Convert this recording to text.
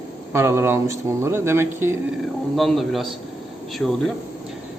Paraları almıştım onları. Demek ki ondan da biraz şey oluyor.